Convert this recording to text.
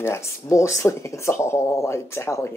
Yes, mostly it's all Italian.